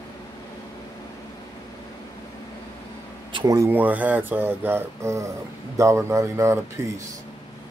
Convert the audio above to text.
21 hats I got $1.99 a piece.